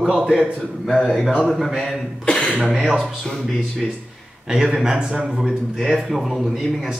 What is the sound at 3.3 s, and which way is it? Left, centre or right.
Speech, centre.